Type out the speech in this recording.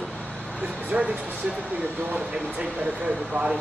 Is there anything specifically you're doing to maybe take better care of your body?